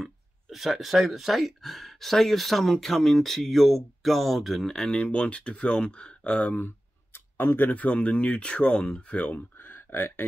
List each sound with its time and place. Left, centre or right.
0.0 s speech: centre
4.9 s speech: left
7.3 s speech: left
9.6 s a sound: left